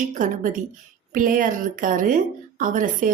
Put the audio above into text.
கணபதி பிள்ளையார் இருக்கார். அவரை.